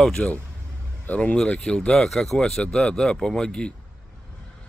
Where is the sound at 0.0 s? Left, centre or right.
Centre.